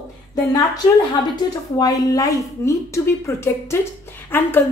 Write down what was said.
The natural habitat of wildlife need to be protected and